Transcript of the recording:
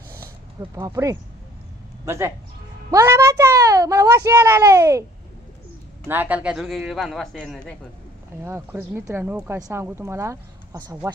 अरे बापरे. बस आहे. मला वाच, मला वास यायला आलाय. नाकाल काय धुळके बांध, वास येत नाही जाय पण. अया, खरंच मित्रांनो, काय सांगू तुम्हाला, असा वास.